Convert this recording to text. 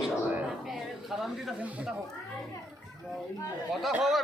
কথা।